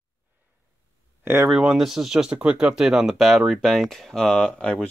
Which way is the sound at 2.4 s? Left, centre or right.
Right.